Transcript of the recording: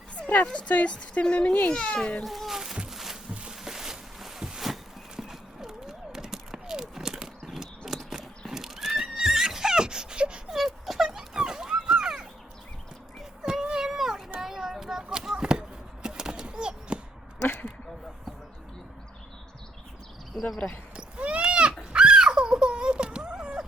Sprawdź, co jest w tym mniejszym. To nie można już. Nie. Dobra.